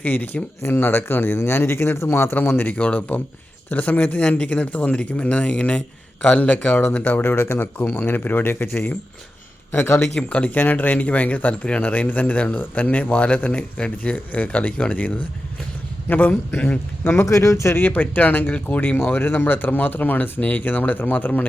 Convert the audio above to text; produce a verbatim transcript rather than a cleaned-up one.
ഇരിക്കും, ഇങ്ങനെ നടക്കുകയാണ് ചെയ്യുന്നത്. ഞാനിരിക്കുന്നിടത്ത് മാത്രം വന്നിരിക്കുകയുള്ളൂ. ഇപ്പം ചില സമയത്ത് ഞാൻ ഇരിക്കുന്നിടത്ത് വന്നിരിക്കും. എന്നെ ഇങ്ങനെ കാലിലൊക്കെ അവിടെ വന്നിട്ട് അവിടെ ഇവിടെയൊക്കെ നിൽക്കും. അങ്ങനെ പരിപാടിയൊക്കെ ചെയ്യും, കളിക്കും. കളിക്കാനായിട്ട് റെയിനിക്ക് ഭയങ്കര താല്പര്യമാണ്. റെയിനി തന്നെ ഇതാണ്, തന്നെ വാലെ തന്നെ കടിച്ച് കളിക്കുകയാണ് ചെയ്യുന്നത്. അപ്പം നമുക്കൊരു ചെറിയ പെറ്റാണെങ്കിൽ കൂടിയും അവർ നമ്മൾ എത്രമാത്രമാണ് സ്നേഹിക്കുന്നത്, നമ്മൾ എത്രമാത്രമാണ്.